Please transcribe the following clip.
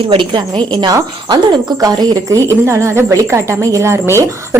வடிக்கிறாங்க. ஏன்னா அந்த அளவுக்கு காரம் இருக்கு. இருந்தாலும் அதை வெளிக்காட்டாம எல்லாருமே.